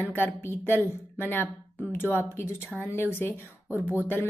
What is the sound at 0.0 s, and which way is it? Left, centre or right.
A woman's voice, left.